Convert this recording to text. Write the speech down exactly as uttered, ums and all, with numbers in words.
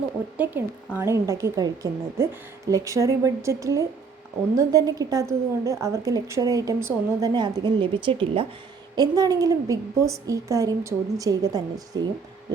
ഒറ്റയ്ക്ക് ആണ് ഉണ്ടാക്കി കഴിക്കുന്നത്. ലക്ഷറി ബഡ്ജറ്റിൽ ഒന്നും തന്നെ കിട്ടാത്തത് കൊണ്ട് അവർക്ക് ലക്ഷറി ഐറ്റംസ് ഒന്നും തന്നെ അധികം ലഭിച്ചിട്ടില്ല. എന്താണെങ്കിലും ബിഗ് ബോസ് ഈ കാര്യം ചോദ്യം ചെയ്യുക തന്നെ ചെയ്യും.